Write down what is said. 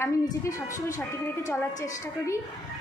আমি নিজেকে সবসময় সঠিক রেখে চলার চেষ্টা করি।